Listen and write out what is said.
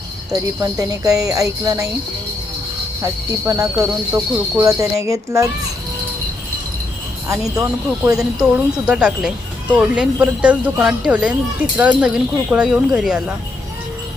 तरी पण त्याने काही ऐकलं नाही. हट्टीपणा करून तो खुळखुळा त्याने घेतलाच आणि दोन खुळखुळे त्याने तोडूनसुद्धा टाकले. तोडले आणि परत त्याच दुकानात ठेवले आणि तिसरा नवीन खुळखुळा घेऊन घरी आला.